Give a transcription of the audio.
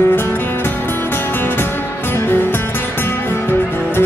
(no speech)